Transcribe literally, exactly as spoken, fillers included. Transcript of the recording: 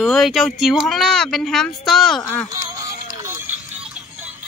เอ้ยเจ้าจิ๋วข้างหน้าเป็นแฮมสเตอร์อ่ะ